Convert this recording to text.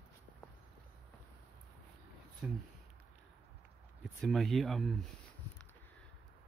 Jetzt sind wir hier am